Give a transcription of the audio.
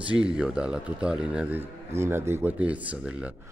Consiglio dalla totale inadeguatezza del